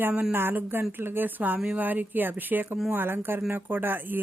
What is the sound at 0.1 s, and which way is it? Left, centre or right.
Speech, right.